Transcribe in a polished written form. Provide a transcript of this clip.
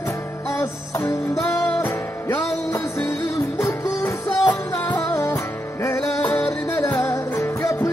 Aslında yalnızım bu kumsalda, neler neler.